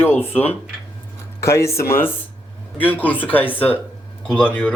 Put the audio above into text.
Olsun. Kayısımız. Gün kurusu kayısı kullanıyorum.